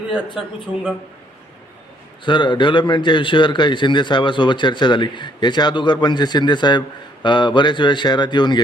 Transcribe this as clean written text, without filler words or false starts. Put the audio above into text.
भी अच्छा कुछ होगा. सर, डेव्हलपमेंटच्या विषयावर काही शिंदे साहेबासोबत चर्चा झाली? याच्या अगोदर पण शिंदे साहेब बरेच वेळेस शहरात येऊन गेले.